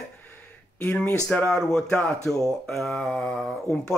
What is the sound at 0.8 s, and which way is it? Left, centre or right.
Speech, left.